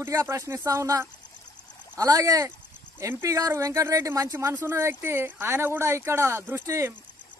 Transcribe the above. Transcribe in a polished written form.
సూటిగా ప్రశ్నిస్తా ఉన్నా. అలాగే ఎంపీ గారు వెంకటరెడ్డి మంచి మనసున్న వ్యక్తి, ఆయన కూడా ఇక్కడ దృష్టి